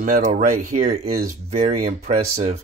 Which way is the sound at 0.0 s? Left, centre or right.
Right.